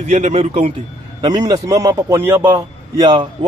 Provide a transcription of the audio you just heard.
Ziende Meru County. Na mimi nasimama hapa kwa niaba ya